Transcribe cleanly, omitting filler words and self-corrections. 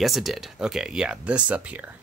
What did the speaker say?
Yes, it did. Okay, yeah, this up here.